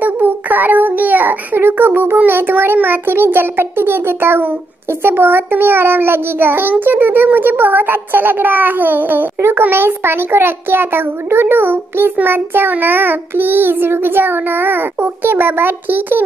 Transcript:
तो बुखार हो गया। रुको बुबू, मैं तुम्हारे माथे में जलपट्टी दे देता हूँ, इससे बहुत तुम्हें आराम लगेगा। Thank you Dudu, मुझे बहुत अच्छा लग रहा है। रुको मैं इस पानी को रख के आता हूँ। डूडू प्लीज मत जाओ ना, प्लीज रुक जाओ ना। ओके बाबा ठीक है।